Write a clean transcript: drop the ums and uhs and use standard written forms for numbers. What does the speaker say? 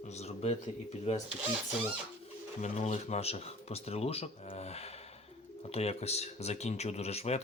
Зробити і підвести підсумок минулих наших пострілушок. А то якось закінчив дуже швидко.